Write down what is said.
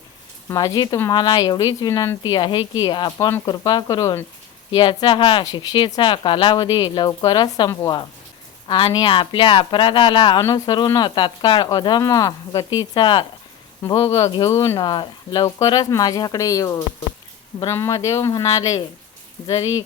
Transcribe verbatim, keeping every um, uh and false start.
माझी तुम्हाला एवढीच विनंती आहे की आपण कृपा करून याचा हा शिक्षेचा कालावधी लवकरच संपवा आणि आपल्या अपराधाला अनुसरून तात्काळ अधम गतीचा भोग घेऊन लवकरच माझ्याकडे येवो. ब्रह्मदेव म्हणाले, जरी.